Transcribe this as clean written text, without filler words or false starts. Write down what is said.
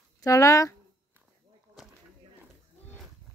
Cho la.